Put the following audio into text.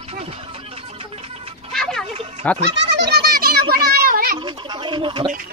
हात।